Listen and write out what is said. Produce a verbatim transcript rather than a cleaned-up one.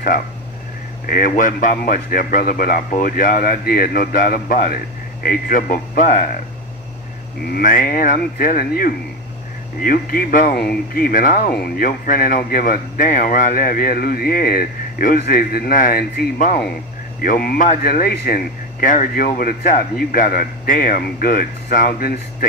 Top. It wasn't by much there, brother, but I pulled you out. I did, no doubt about it. Eight triple five. Man, I'm telling you, you keep on keeping on. Your friend don't give a damn round Lafayette, Louisiana. Your sixty-nine T-Bone. Your modulation carried you over the top, and you got a damn good sounding station.